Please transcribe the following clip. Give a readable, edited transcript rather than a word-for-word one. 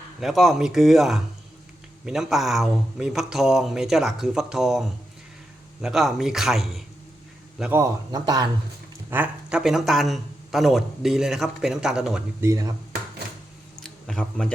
แล้วก็มีเกลือ มีน้ำเปล่า มีฟักทอง เมเจอร์หลักคือฟักทอง แล้วก็มีไข่ แล้วก็น้ำตาลนะถ้าเป็นน้ำตาลตะโนดดีเลยนะครับ เป็นน้ำตาลตะโนดดีนะครับ มัน